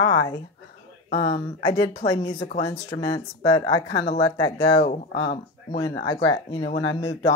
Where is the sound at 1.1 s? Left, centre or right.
Left.